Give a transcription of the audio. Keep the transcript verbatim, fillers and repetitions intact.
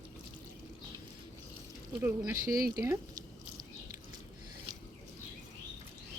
পটলগুলো সেইটা।